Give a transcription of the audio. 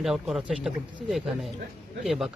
Out করার চেষ্টা করতেছি যে এখানে কে বা।